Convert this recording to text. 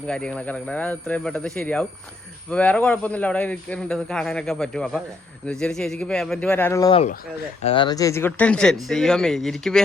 കാര്യങ്ങളൊക്കെ നടക്കണത്. അത് എത്രയും പെട്ടെന്ന് ശരിയാവും. അപ്പോൾ വേറെ കുഴപ്പമൊന്നുമില്ല, അവിടെ ഇരിക്കുന്നുണ്ട്, കാണാനൊക്കെ പറ്റും. അപ്പം എന്ന് വെച്ചാൽ ചേച്ചിക്ക് പേയ്മെന്റ് വരാനുള്ളതാണല്ലോ, അത് കാരണം ചേച്ചിക്ക് ടെൻഷൻ, ദൈവമേ എനിക്ക്.